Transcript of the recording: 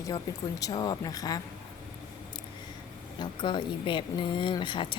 ยอเป็นคนชอบนะคะ แล้วก็อีกแบบนึงนะคะ